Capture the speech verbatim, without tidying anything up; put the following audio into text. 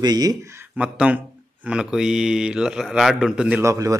అయ్యి మొత్తం మనకు ఈ రాడ్ ఉంటుంది లోపలి వరకు.